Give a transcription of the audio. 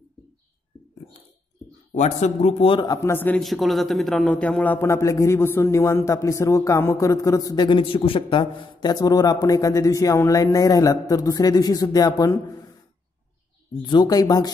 WhatsApp ग्रुपवर आपणास गणित शिकवलं जातं मित्रांनो, त्यामुळे आपण आपल्या घरी बसून निवांत आपली सर्व कामं करत करत सुद्धा गणित शिकू शकता. त्याचबरोबर आपण एखाद्या दिवशी ऑनलाईन नाही राहिलात तर दुसऱ्या दिवशी सुद्धा आपण जो काही भाग